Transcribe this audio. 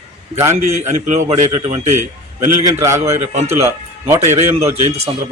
గాంధీ అని పిలువబడేటటువంటి వెన్నెలకంటి రాఘవయ్య పంతుల 128వ జయంతి సందర్భంగా.